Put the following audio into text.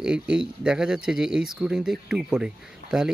এই দেখা যাচ্ছে যে এই স্ক্রুটা কিন্তু একটু উপরে, তাহলে।